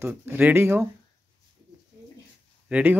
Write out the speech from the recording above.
तो रेडी हो? रेडी हो?